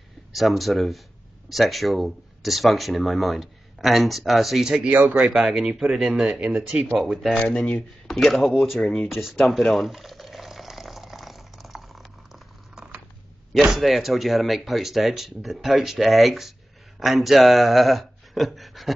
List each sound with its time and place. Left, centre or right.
0.3 s speech: centre
4.6 s speech: centre
5.3 s speech: centre
5.7 s speech: centre
7.0 s speech: centre
7.3 s speech: centre
8.1 s speech: centre
9.6 s speech: centre
9.8 s boiling: centre
12.7 s a sound: centre
13.7 s speech: centre